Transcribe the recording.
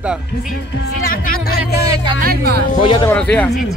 Sí, sí, la Cata del canal. ¿Vos ya te conocías? Sí.